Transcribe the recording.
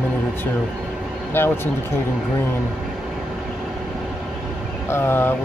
Minute or two. Now it's indicating green. We'll